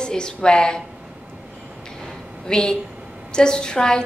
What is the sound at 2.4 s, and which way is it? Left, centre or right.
A woman's voice, centre.